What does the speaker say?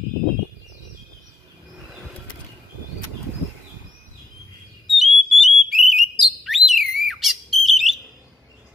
(no speech)